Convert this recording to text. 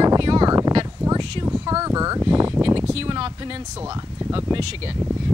Here we are at Horseshoe Harbor in the Keweenaw Peninsula of Michigan.